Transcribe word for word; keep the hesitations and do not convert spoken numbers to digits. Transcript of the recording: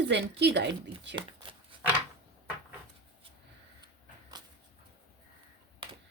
কি গাইড দিচ্ছে?